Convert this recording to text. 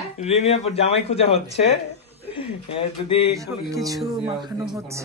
রিমি আপুর জামাই খোঁজা হচ্ছে, যদি সবকিছু মাখানো হচ্ছে।